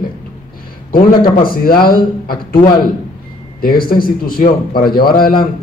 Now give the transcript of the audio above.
Con la capacidad actual de esta institución para llevar adelante.